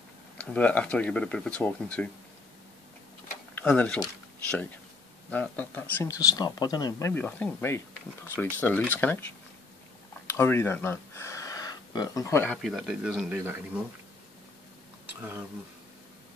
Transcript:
But after I give it a bit of a talking to, and a little shake, that seems to stop. I don't know, maybe, I think maybe possibly just a loose connection. I really don't know. But I'm quite happy that it doesn't do that anymore.